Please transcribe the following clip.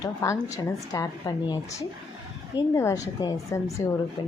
ஃபங்க்ஷனை ஸ்டார்ட் பண்ணியாச்சு. இந்த வருஷத்தை எஸ்எம்சி உறுப்பினர்.